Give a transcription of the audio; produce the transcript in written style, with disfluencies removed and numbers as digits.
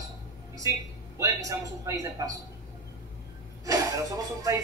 Y sí, puede que seamos un país de paso, pero somos un país.